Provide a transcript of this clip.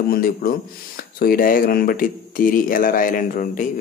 ముందు ఇప్పుడు సో ఈ డయాగ్రామ్ బట్టి థియరీ ఎలా రాయాలనేటువంటి.